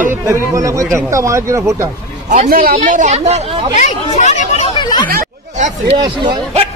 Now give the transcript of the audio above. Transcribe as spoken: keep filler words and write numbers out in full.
চিন্তা মারার জন্য ভোটার। আপনার আপনার আপনার।